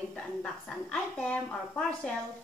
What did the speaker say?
To unbox an item or parcel.